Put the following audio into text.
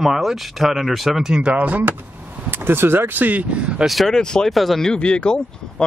Mileage, tad under 17,000. This was actually, started its life as a new vehicle.